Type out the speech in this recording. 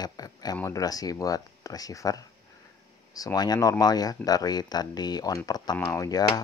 FFM modulasi buat receiver. Semuanya normal ya, dari tadi on pertama aja.